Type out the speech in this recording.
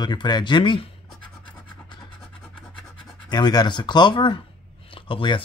Looking for that Jimmy. And we got us a Clover. Hopefully that's